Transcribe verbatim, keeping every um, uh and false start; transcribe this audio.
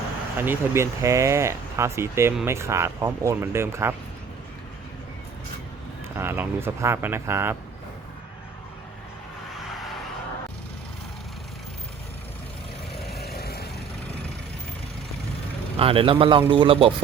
คันนี้ทะเบียนแท้ภาษีเต็มไม่ขาดพร้อมโอนเหมือนเดิมครับ อลองดูสภาพกันนะครับ อ่าเดี๋ยวเรามาลองดูระบบ